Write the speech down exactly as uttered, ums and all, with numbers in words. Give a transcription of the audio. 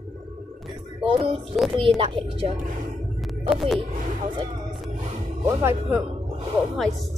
Well, we were literally in that picture. What if we? I was like, what if I put? What if I?